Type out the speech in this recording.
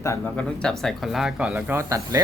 ตัดเราก็ต้องจับใส่ collar ก่อนแล้วก็ตัดเล็บ